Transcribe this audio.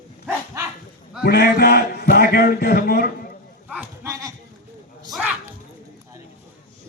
पुन्हा एकदा 6 खेळाडूंच्या समोर.